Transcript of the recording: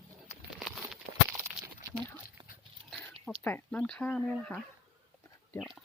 นี่ค่ะ เอาแปะด้านข้างด้วยนะคะ เดี๋ยว